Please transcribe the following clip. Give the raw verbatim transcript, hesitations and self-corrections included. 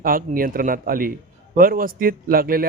आग नियंत्रणात आली. भर वस्तीत लागलेल्या.